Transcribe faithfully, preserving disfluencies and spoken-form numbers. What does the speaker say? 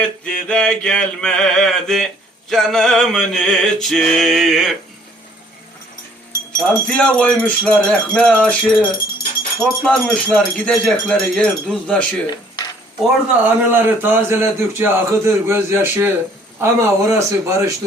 Gitti de gelmedi canımın içi. Çantıya koymuşlar ekmeği aşı, toplanmışlar gidecekleri yer duzdaşı. Orada anıları tazeledikçe akıtır gözyaşı, ama orası barıştı.